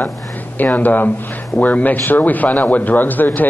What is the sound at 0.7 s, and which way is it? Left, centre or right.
A man's voice, left.